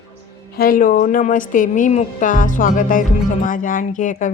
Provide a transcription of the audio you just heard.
Hello, नमस्ते, मी मुक्ता. स्वागत आहे तुमचं माझ्या आणखी एका.